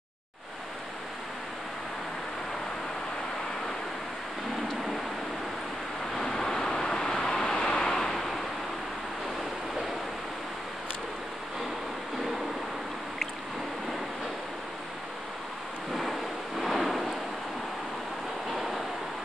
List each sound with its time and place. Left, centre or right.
6.1 s vehicle: centre
15.9 s a sound: centre
18.5 s vehicle: centre